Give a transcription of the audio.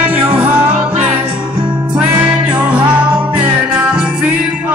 You're holding, when you're holding, I feel.